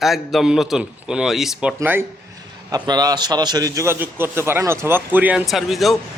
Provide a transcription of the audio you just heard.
একদম নতুন, কোনো স্পট নাই। আপনারা সরাসরি যোগাযোগ করতে পারেন অথবা কুরিয়ার সার্ভিসেও।